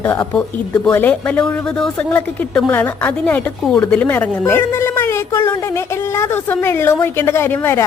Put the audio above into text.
അപ്പോൾ ഇതുപോലെ വല്ല ഒഴിവ് ദിവസങ്ങളൊക്കെ കിട്ടുമ്പോഴാണ് അതിനായിട്ട് കൂടുതലും ഇറങ്ങുന്നത്. നല്ല മഴയൊക്കെ ഉള്ളതുകൊണ്ട് തന്നെ എല്ലാ ദിവസവും വെള്ളവും ഒഴിക്കേണ്ട കാര്യം വരാ.